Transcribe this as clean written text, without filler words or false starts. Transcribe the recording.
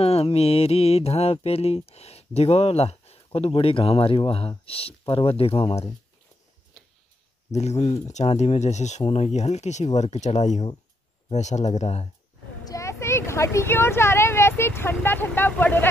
मेरी धापेली। देखो ला कतो बड़ी घाम आ रही वहाँ, पर्वत देखो हमारे, बिल्कुल चांदी में जैसे सोना की हल्की सी वर्क चढ़ाई हो वैसा लग रहा है। जैसे ही घाटी की ओर जा रहे हैं वैसे ही ठंडा ठंडा पड़ रहा।